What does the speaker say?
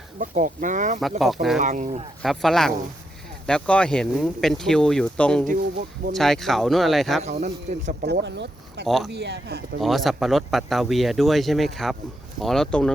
มะกอกน้ำ มะกอกน้ำ แล้วฝรั่ง ครับฝรั่ง แล้วก็เห็นเป็นทิวอยู่ตรง ทิวบน ชายเขานู่นอะไรครับ ชายเขานั่นเป็นสับปะรด ปัตตาเวียค่ะ อ๋อสับปะรดปัตตาเวียด้วยใช่ไหมครับ อ๋อแล้วตรงนั้น